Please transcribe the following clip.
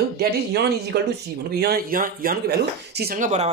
That is N is equal to C भनेको यनको value सीसँग बराबर।